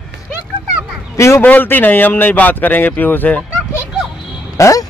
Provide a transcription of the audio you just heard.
पीहू बोलती नहीं, हम नहीं बात करेंगे पीहू से। हैं?